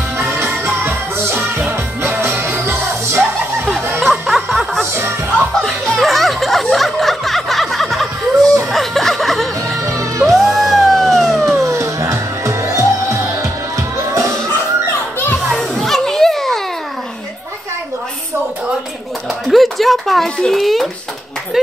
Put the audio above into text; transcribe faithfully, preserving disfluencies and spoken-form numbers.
Yeah. That guy looks so old to me. Good job, Adi.